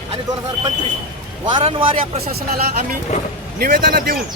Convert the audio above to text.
आणि 2025 वारंवार या प्रशासनाला आम्ही निवेदनं देऊन.